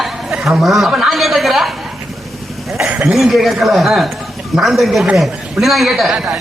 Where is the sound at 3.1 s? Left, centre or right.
Centre.